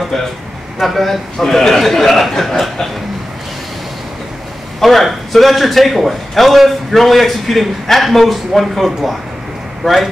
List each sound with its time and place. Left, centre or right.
0.7 s a man's voice: centre
4.7 s a man's voice: centre
9.8 s speech: centre